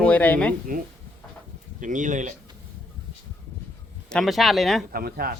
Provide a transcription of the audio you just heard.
รยอะไรไหม อย่างนี้เลยแหละ ธรรมชาติเลยนะ ธรรมชาติ